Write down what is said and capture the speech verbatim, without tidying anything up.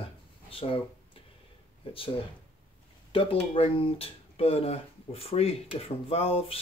So it's a double ringed burner with three different valves.